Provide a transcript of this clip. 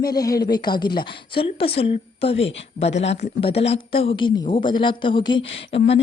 ಮೇಲೆ ಹೇಳಬೇಕಾಗಿಲ್ಲ. ಸ್ವಲ್ಪ ಸ್ವಲ್ಪವೇ ಬದಲಾಗ್ತಾ ಹೋಗಿ, ನೀವು ಬದಲಾಗ್ತಾ ಹೋಗಿ.